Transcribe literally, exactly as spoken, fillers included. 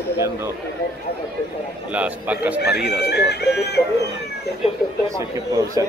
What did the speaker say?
Viendo las vacas paridas, ¿verdad? Así que puede ser.